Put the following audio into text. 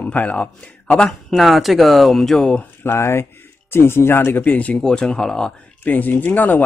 派了啊。好吧，那这个我们就来进行一下这个变形过程好了啊。变形金刚的。